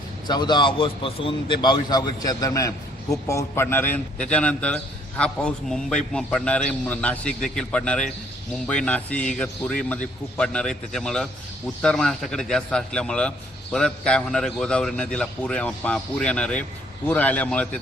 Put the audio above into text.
14 ऑगस्टपासून ते 22 ऑगस्टच्या दरम्यान खूप पाऊस पडणार आहे. त्याच्यानंतर हा पाऊस मुंबई पडणार आहे, नाशिक देखील पडणार आहे. मुंबई, नाशिक, इगतपुरीमध्ये खूप पडणार आहे. त्याच्यामुळं उत्तर महाराष्ट्राकडे जास्त असल्यामुळं परत काय होणार आहे, गोदावरी नदीला पूर येणार आहे. पूर आल्यामुळं ते.